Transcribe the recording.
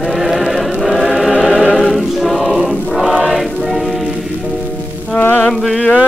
Heaven shone brightly, and the